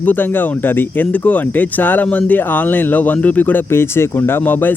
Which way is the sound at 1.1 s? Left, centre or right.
Left.